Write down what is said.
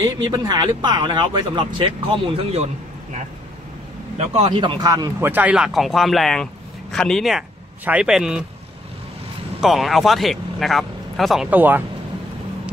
มีปัญหาหรือเปล่านะครับ ไว้สำหรับเช็คข้อมูลเครื่องยนต์นะ แล้วก็ที่สำคัญหัวใจหลักของความแรง คันนี้เนี่ยใช้เป็น กล่อง Alpha Tech นะครับ ทั้ง2ตัว